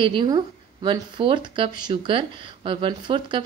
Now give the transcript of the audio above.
ले रही हूँ 1/4 कप शुगर और 1/4 कप।